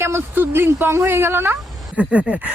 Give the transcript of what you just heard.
কেমন সুদলিং পং হয়ে গেল না?